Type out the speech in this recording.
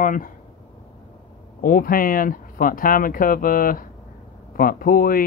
Oil pan, front timing cover, front pulley.